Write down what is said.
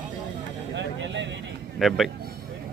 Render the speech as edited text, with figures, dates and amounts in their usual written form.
70.